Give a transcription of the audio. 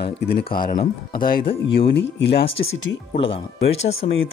ഇതിന് കാരണം. അതായത് യോനി ഇലാസ്റ്റിസിറ്റി ഉള്ളതാണ്. വേഴ്ച സമയത്ത്.